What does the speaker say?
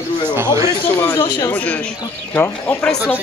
O preslop už došiel. Čo? O preslop.